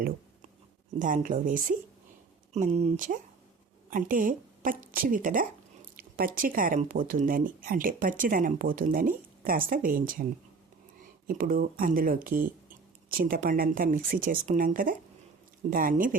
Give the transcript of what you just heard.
దాంట్లో వేసి మంచిగా, అంటే పచ్చివి కదా, పచ్చి కారం పోతుందని, అంటే పచ్చిదనం పోతుందని కాస్త వేయించాను. ఇప్పుడు అందులోకి చింతపండు అంతా మిక్సీ చేసుకున్నాం కదా, దాన్ని.